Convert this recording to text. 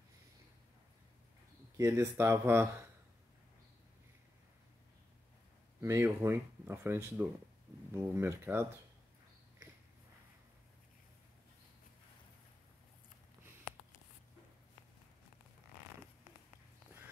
Que ele estava meio ruim na frente do mercado.